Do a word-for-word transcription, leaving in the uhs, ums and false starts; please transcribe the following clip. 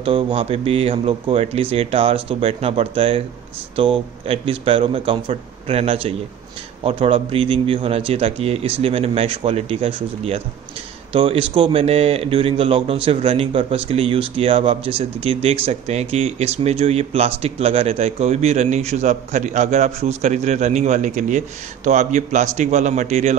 तो वहाँ पे भी हम लोग को at least eight hours तो बैठना पड़ता है, तो एटलीस्ट पैरों में कंफर्ट रहना चाहिए और थोड़ा ब्रीदिंग भी होना चाहिए, ताकि ये, इसलिए मैंने मैश क्वालिटी का शूज़ लिया था। तो इसको मैंने during the lockdown सिर्फ रनिंग पर्पज़ के लिए यूज़ किया। अब आप जैसे कि देख सकते हैं कि इसमें जो ये प्लास्टिक लगा रहता है, कोई भी रनिंग शूज़ आप खरीद, अगर आप शूज़ खरीद रहे हैं रनिंग वाले के लिए, तो आप ये प्लास्टिक वाला मटेरियल।